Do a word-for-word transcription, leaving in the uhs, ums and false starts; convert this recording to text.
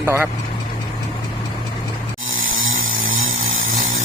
ต่อครับ